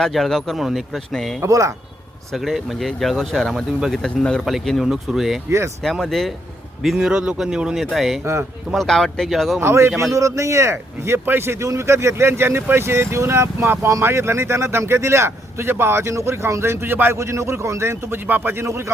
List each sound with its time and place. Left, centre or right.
0.0 s speech: centre
1.4 s a man's voice: right
2.3 s speech: centre
4.0 s speech: centre
5.5 s a man's voice: right
5.8 s speech: centre
6.8 s speech: centre
8.2 s speech: right
8.7 s speech: centre
9.6 s speech: right
10.0 s a man's voice: right
17.2 s speech: right
18.3 s a man's voice: right
18.6 s speech: right